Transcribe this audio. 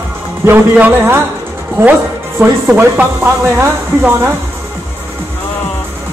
เดียวๆเลยฮะ โพสต์สวยๆ ปังๆเลยฮะ พี่จอนนะ